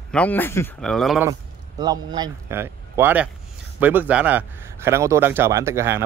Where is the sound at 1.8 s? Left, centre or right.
Centre.